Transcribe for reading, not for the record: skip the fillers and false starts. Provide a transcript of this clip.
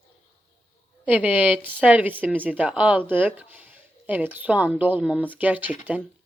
Evet, servisimizi de aldık. Evet, soğan dolmamız gerçekten.